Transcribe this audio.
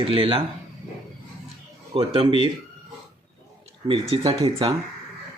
चिरलेला, कोथिंबीर, मिरचीचा ठेचा.